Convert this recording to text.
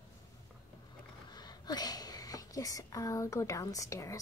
Okay, I guess I'll go downstairs.